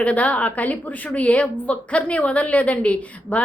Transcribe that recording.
కదా, ఆ కలిపురుషుడు ఏ ఒక్కరిని వదలలేదండి.